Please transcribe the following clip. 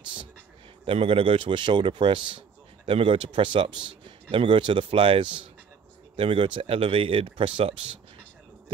Then we're going to go to a shoulder press. Then we go to press ups. Then we go to the flies. Then we go to elevated press ups.